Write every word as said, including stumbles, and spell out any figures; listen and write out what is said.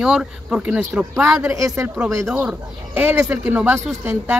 Porque nuestro Padre es el proveedor. Él es el que nos va a sustentar.